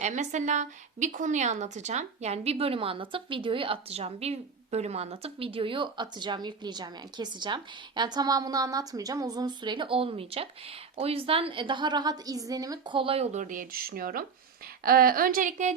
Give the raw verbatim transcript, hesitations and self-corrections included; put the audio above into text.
E, mesela bir konuyu anlatacağım. Yani bir bölümü anlatıp videoyu atacağım. Bir bölümü anlatıp videoyu atacağım, yükleyeceğim, yani keseceğim. Yani tamamını anlatmayacağım. Uzun süreli olmayacak. O yüzden daha rahat izlenimi kolay olur diye düşünüyorum. Ee, öncelikle